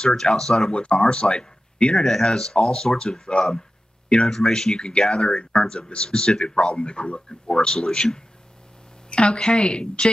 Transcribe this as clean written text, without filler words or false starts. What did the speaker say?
Search outside of what's on our site. The internet has all sorts of information you can gather in terms of the specific problem that you're looking for a solution. Okay.